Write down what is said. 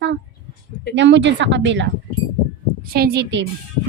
Tignan mo dyan sa kabila. Sensitive.